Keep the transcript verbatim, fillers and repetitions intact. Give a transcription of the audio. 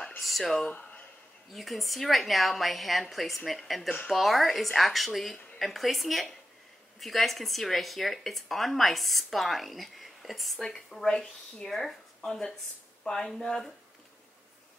So you can see right now my hand placement, and the bar is actually, I'm placing it, if you guys can see right here, it's on my spine. It's like right here on that spine nub.